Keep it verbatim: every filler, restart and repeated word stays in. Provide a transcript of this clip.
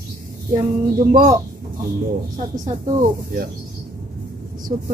Yang jumbo. Jumbo. Satu-satu. Ya. Super.